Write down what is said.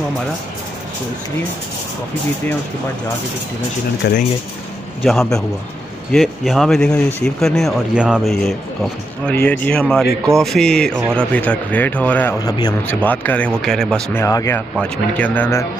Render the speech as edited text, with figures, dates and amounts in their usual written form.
हमारा, तो इसलिए कॉफ़ी पीते हैं, उसके बाद जाके कुछ डिनर शिनर करेंगे जहाँ पे हुआ। ये यहाँ पे देखा, ये रिसीव करने हैं और यहाँ पे ये कॉफ़ी, और ये जी हमारी कॉफ़ी। और अभी तक वेट हो रहा है और अभी हम उनसे बात कर रहे हैं, वो कह रहे हैं बस मैं आ गया 5 मिनट के अंदर अंदर।